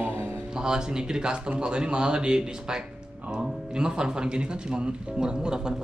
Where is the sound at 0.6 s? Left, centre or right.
Right.